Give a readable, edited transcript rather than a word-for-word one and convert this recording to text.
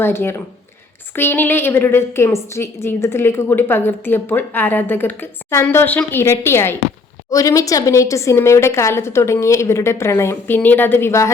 വാര്യറും. സ്ക്രീനിലെ ഇവരുടെ കെമിസ്ട്രി ജീവിതത്തിലേക്ക് കൂടി പകർത്തിയപ്പോൾ ആരാധകർക്ക് സന്തോഷം ഇരട്ടിയായി. ഒരുമിച്ച് അഭിനയിച്ച സിനിമയുടെ കാലത്ത് തുടങ്ങിയ ഇവരുടെ പ്രണയം പിന്നീട് അത് വിവാഹ.